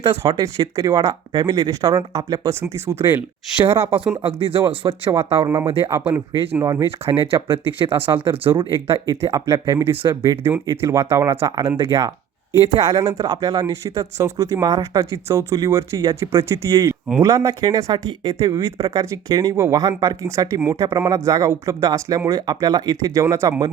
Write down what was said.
Hotel शेतकरीवाडा family restaurant आपल्या पसंतीस उतरेल. शहरापासून अगदी जवळ स्वच्छ वातावरणामध्ये आपण veg non veg खाण्याच्या प्रतीक्षेत असाल तर जरूर एकदा येथे आपल्या फॅमिलीसह भेट देऊन येथील वातावरणाचा आनंद घ्या. येथे आल्यानंतर आपल्याला निश्चितच संस्कृती महाराष्ट्राची चव चुलीवरची याची प्रचिती येईल. मुलांना खेळण्यासाठी येथे विविध प्रकारची खेळणी व वाहन पार्किंगसाठी मोठ्या प्रमाणात जागा उपलब्ध असल्यामुळे आपल्याला येथे जेवणाचा मन.